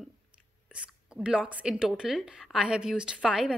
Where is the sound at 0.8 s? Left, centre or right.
Right.